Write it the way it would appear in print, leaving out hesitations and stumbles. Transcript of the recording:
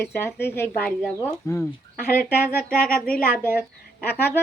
হাতে সেই বাড়ি যাবো। আর 1000 টাকা দিলে আর 1000।